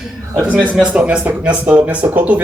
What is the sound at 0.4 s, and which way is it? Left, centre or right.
Speech, right.